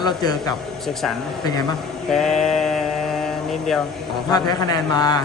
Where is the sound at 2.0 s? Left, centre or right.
Centre.